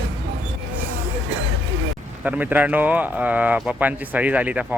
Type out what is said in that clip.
तर मित्रांनो, पप्पांची सही झाली त्या फॉर्म.